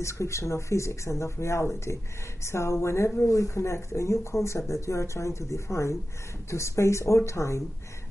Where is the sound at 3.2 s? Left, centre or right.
Left.